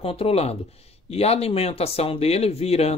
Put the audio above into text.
Controlando. E a alimentação dele virando.